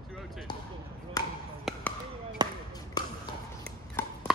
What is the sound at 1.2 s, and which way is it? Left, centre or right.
Chop, centre.